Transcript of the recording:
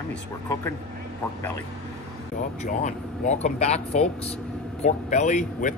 We're cooking pork belly. Oh, John, welcome back, folks. Pork belly with